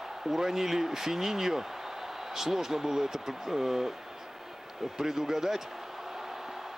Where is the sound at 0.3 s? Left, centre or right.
Centre.